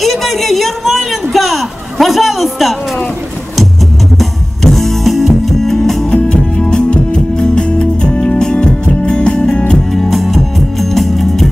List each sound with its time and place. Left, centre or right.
0.0 s a sound: centre
4.2 s music: centre
9.9 s music: centre